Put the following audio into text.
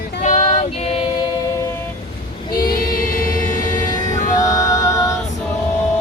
땅에.